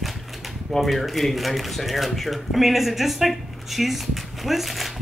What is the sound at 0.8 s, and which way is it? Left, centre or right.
Speech, centre.